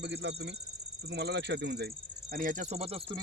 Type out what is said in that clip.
बघितला तुम्ही तर तुम्हाला लक्षात येऊन जाईल. आणि याच्यासोबतच तुम्ही.